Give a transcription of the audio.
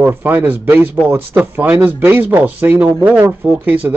Finest baseball. It's the finest baseball. Say no more. Full case of